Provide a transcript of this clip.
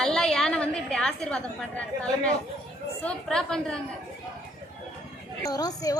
நல்லா யானை வந்து இப்படி ஆசீர்வாதம் பண்றாங்க, தலைமை சூப்பரா பண்றாங்க. வரும்.